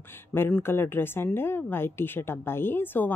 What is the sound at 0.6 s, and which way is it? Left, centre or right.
A woman's voice, left.